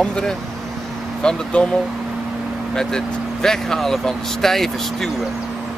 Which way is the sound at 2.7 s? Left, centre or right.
Centre.